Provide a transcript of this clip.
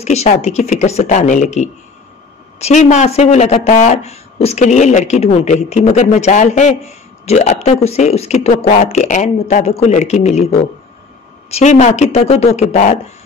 उसकी शादी की फिक्र सताने लगी। 6 माह से वो लगातार उसके लिए लड़की ढूंढ रही थी, मगर मजाल है जो अब तक उसे उसकी तवक्कुआत के ऐन मुताबिक को लड़की मिली हो। 6 माह की तगो दो के बाद।